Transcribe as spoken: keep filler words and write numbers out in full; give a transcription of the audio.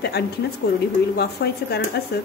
आणखीनच कोरडी होईल. वाफवायचं कारण असं.